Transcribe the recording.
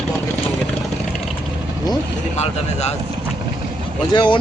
হুম? যদি মাল টানে জাহাজ। ওই যে।